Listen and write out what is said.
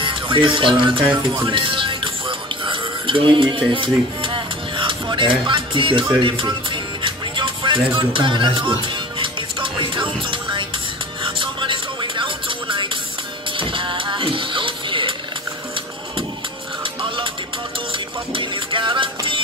This Quarantine fitness. Don't eat and sleep. Keep yourself busy. Let's go, come on, let's go. Let's go.